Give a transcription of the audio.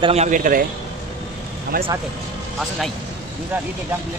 तक हम यहाँ पे वेट कर रहे हैं। हमारे साथ है आशु नाई, दूसरा रीट के एग्जाम।